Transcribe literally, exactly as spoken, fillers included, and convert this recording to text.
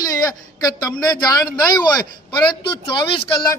લઈએ કે તમને જાણ નહીં હોય, પરંતુ ચોવીસ કલાક.